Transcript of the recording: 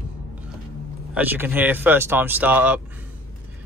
As you can hear, first time start up.